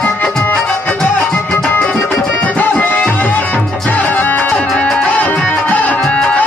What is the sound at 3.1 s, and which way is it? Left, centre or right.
Music, left.